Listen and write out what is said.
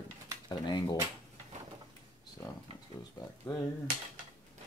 At an angle. So that goes back there.